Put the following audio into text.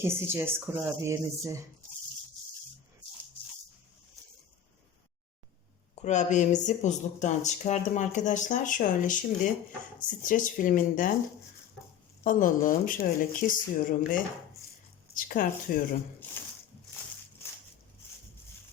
Keseceğiz kurabiyemizi. Kurabiyemizi buzluktan çıkardım arkadaşlar. Şöyle şimdi streç filminden alalım. Şöyle kesiyorum ve çıkartıyorum.